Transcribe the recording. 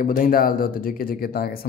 ٻڌائيندا هلندو ته جيڪي جيڪي توهان کي.